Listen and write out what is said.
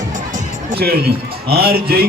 കഴിഞ്ഞു. ആര് ജയി?